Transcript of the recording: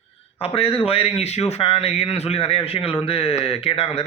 அப்புறம் எதுக்கு wiring issue, fan கீனுன்னு சொல்லி நிறைய விஷயங்கள் வந்து கேட்டாங்க.